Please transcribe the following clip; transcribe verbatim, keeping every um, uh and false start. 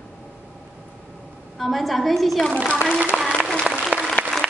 好，我们掌声谢谢我们八八乐团。